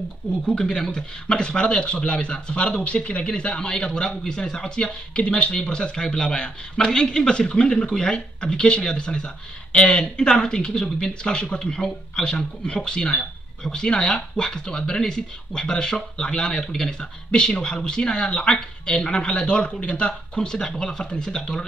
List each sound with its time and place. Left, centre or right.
0.5 s speech: left